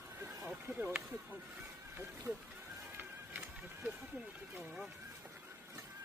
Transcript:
다 어깨를 어떻게 사진을 찍어.